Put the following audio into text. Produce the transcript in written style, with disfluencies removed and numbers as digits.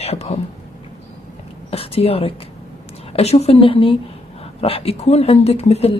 تحبهم. اختيارك. أشوف إن هني راح يكون عندك مثل.